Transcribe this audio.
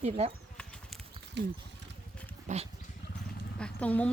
ติดแล้ว ไป ไปตรงมุม